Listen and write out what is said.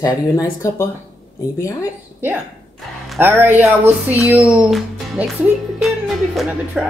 Have you a nice cuppa and you be all right. Yeah. All right, y'all. We'll see you next week again, maybe for another try.